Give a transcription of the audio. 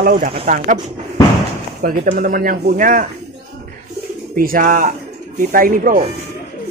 Kalau udah ketangkep, bagi teman-teman yang punya bisa kita ini bro.